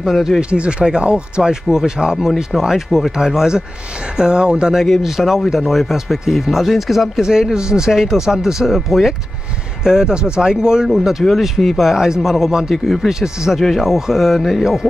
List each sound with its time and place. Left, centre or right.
0.0 s speech: centre
0.4 s speech: right
4.7 s speech: centre
13.1 s speech: centre
13.6 s speech: centre